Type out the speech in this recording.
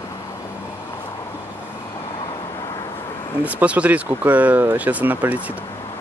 Посмотри, сколько сейчас она полетит.